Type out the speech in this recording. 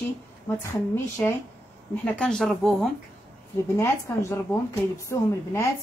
ما تخميش. حنا كنجربوهم البنات، كنجربوهم كيلبسوهم البنات.